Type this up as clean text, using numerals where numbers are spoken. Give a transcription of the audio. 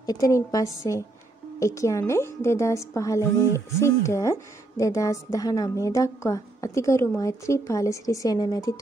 එතනින් පස්සේ ඒ කියන්නේ 2015 සිට 2019 දක්වා අතිගරු මෛත්‍රීපාල සිරිසේන.